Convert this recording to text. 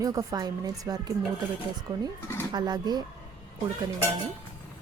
ఒక 5 మినిట్స్ వరకు మూత పెట్టేసుకొని అలాగే ఉడకనివ్వాలి.